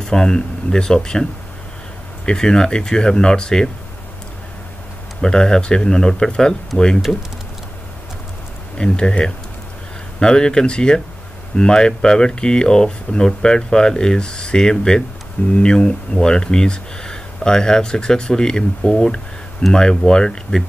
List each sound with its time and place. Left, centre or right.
0.0 s speech: centre
2.2 s speech: centre
5.2 s speech: centre
6.7 s speech: left
8.7 s speech: centre